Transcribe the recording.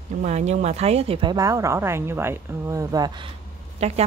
Nhưng mà thấy thì phải báo rõ ràng như vậy và chắc chắn.